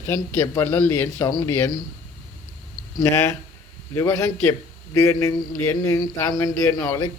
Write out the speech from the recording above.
ท่านเก็บวันละเหรียญ2เหรียญ นะหรือว่าท่านเก็บเดือนหนึ่งเหรียญหนึ่งตามเงินเดือนออกแล้ว